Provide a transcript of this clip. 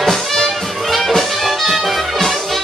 (no speech)